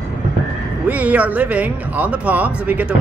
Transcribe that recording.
We are living on the Palms, and we get to